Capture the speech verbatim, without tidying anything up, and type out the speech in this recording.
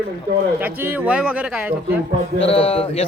त्याची वय वगैरे काय आहे सध्या? तर अ,